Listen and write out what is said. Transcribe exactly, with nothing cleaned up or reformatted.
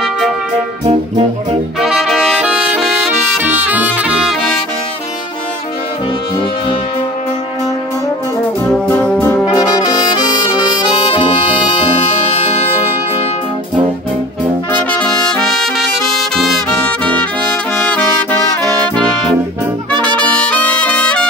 (no speech)